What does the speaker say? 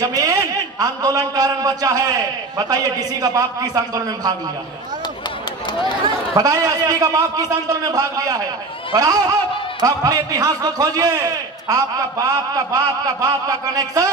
जमीन आंदोलन कारण बचा है। बताइए डीसी का बाप किस आंदोलन में भाग लिया है? बताइए एसपी का बाप किस आंदोलन में भाग लिया है? और आप अपने इतिहास को खोजिए, आपका बाप का बाप का बाप का कनेक्शन।